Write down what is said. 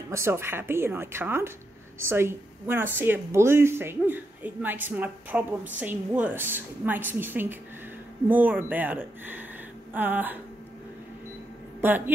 Myself happy, and I can't. So when I see a blue thing, it makes my problem seem worse. It makes me think more about it. But, you